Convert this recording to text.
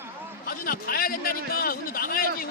하준아, 가야 된다니까. 은우 나가야지.